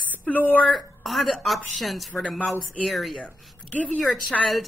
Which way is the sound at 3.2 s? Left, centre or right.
Left.